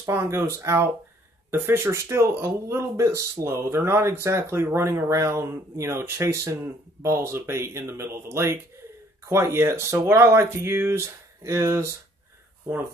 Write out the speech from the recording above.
Spongos out, the fish are still a little bit slow. They're not exactly running around, you know, chasing balls of bait in the middle of the lake quite yet. So what I like to use is one of